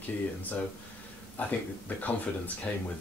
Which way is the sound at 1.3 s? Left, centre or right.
Left.